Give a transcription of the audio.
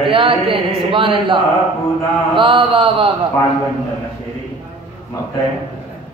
क्या कहने, सुभान अल्लाह, वाह वाह वाह वाह। पांचवा इंशाअल्लाह शेरी मक्ता है।